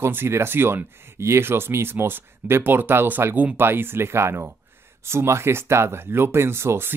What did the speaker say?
consideración y ellos mismos deportados a algún país lejano. Su Majestad lo pensó.